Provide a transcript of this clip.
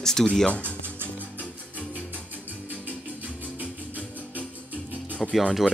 Studio. Hope y'all enjoyed.